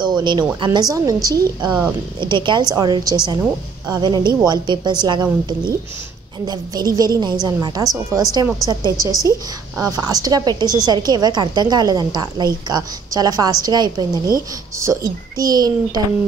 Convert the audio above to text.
So నేను Amazon నుంచి డెకాల్స్ order చేశాను. అవేనండి, వాల్ పేపర్స్ లాగా ఉంటుంది and they very very nice అనమాట. So first time ఒకసారి తెచ్చేసి ఫాస్ట్గా పెట్టేసేసరికి ఎవరికి అర్థం కాలేదంట, లైక్ చాలా ఫాస్ట్గా అయిపోయిందని. సో ఇది ఏంటంటే.